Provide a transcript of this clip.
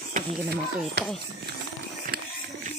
Hindi ko na makita eh.